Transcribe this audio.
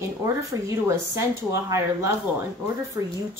In order for you to ascend to a higher level, in order for you